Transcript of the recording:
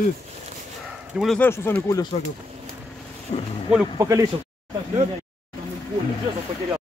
Тем более знаешь, что с вами Коля Шагов. Колю покалечил. Так, меня там больно, жезл потерял.